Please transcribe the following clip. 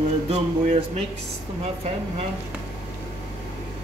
Dumbo Ears Mix, de här fem här.